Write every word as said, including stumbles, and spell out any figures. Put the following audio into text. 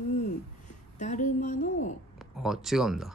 うん、だるまの。あ、違うんだ。